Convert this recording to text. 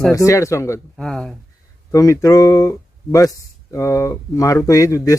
Sad song હતું. હા. તો મિત્રો, બસ મારું તો એ જ ઉદ્દેશ.